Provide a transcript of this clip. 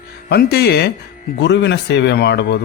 ಅಂತೆಯೇ ಗುರುವಿನ ಸೇವೆ ಮಾಡಬಹುದು.